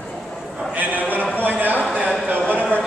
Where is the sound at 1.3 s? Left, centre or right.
Right.